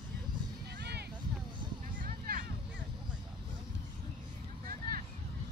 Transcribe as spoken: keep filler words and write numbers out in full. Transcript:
Yeah, that's how I was at Like, you're like, oh my god, boys, please spread out.